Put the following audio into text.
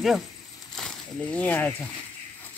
अहिले यहीँ आएछ।